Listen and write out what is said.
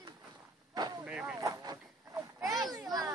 It may or may not work.